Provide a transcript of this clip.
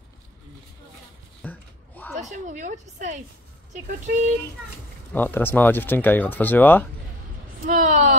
Co się mówi? What you say? Trick or treat. O, teraz mała dziewczynka im otworzyła. No.